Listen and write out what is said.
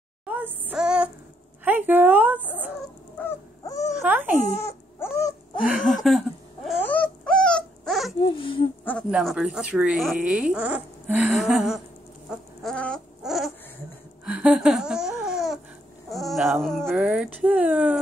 Hi, girls. Hi. Number 3. Number 2.